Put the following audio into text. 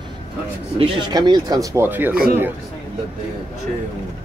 Richtig Kameltransport, hier, kommen wir.